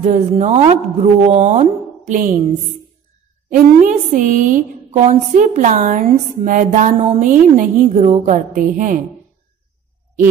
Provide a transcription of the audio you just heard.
Does not grow on plains? इनमें से कौन से प्लांट्स मैदानों में नहीं ग्रो करते हैं?